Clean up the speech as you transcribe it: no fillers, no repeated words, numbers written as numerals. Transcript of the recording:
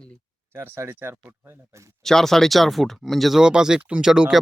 4-4.5 फूट व्हायला पाहिजे. 4-4.5 फूट म्हणजे जवळपास एक तुमच्या डोक्या.